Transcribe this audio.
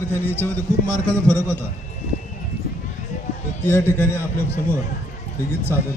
आणि याच्यामध्ये खूप मार्काचा फरक होता. तर ती या ठिकाणी आपल्या समोर हे गीत सादर.